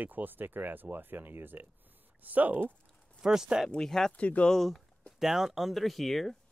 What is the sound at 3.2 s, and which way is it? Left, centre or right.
Speech, centre.